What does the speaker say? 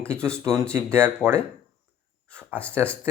কিছু stone chip দেওয়ার পরে আস্তে আস্তে।